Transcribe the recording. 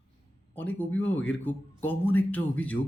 অনেক অভিভাবকের খুব কমন একটা অভিযোগ।